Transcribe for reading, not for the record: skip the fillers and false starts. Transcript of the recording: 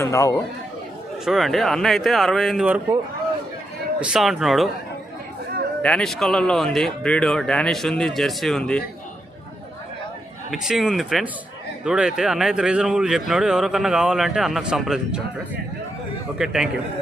ఆవు చూడండి. అన్న అయితే 68 వరకు ఇస్తా అంటున్నాడు. డానిష్ కలర్లో ఉంది బ్రీడ్, డానిష్ ఉంది, జెర్సీ ఉంది, మిక్సింగ్ ఉంది ఫ్రెండ్స్. దూడైతే అన్న అయితే రీజనబుల్ చెప్పినాడు. ఎవరికన్నా కావాలంటే అన్నకు సంప్రదించండి friends. Okay, thank you.